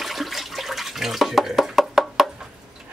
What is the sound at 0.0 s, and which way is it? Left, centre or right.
Water, centre.